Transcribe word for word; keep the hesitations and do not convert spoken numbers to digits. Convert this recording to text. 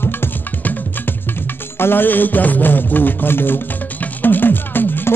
Aláyé Jasper kò kalẹ̀ o.